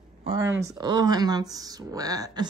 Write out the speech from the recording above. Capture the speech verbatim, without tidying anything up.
Arms, oh, and that sweat.